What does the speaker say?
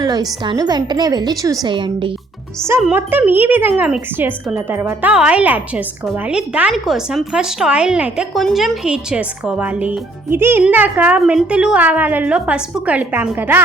ఇస్తాను, వెంటనే వెళ్ళి చూసేయండి. సో మొత్తం ఈ విధంగా మిక్స్ చేసుకున్న తర్వాత ఆయిల్ యాడ్ చేసుకోవాలి. దానికోసం ఫస్ట్ ఆయిల్ని అయితే కొంచెం హీట్ చేసుకోవాలి. ఇది ఇందాక మెంతులు ఆవాలల్లో పసుపు కలిపాం కదా,